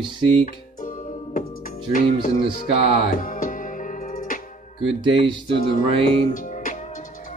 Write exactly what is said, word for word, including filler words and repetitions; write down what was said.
Seek, dreams in the sky, good days through the rain.